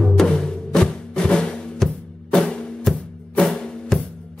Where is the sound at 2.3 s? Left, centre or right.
Centre.